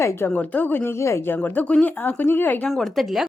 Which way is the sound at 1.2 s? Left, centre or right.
Left.